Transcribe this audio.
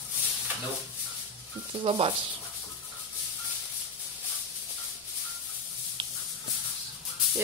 Nope. To zobaczysz.